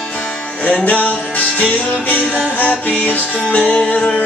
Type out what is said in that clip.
And I'll still be the happiest man.